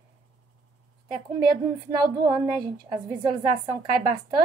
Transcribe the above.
Até com medo no final do ano, né, gente? As visualizações caem bastante.